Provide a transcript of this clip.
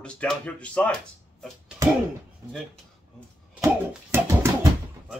Just down here at your sides. Right? Boom. Okay. Right?